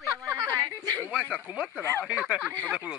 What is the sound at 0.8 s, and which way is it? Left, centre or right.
Speech, right.